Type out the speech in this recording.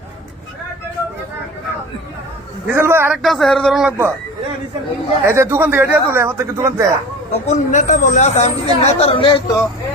Nigel ভাই আরেকটা আছে, হেরে ধরন লাগবো। এই যে দোকান থেকে এটা তুলে, আমার থেকে দোকান থেকে। কোন নেতা বলে আছে, আমি কিন্তু নেতার নেই তো।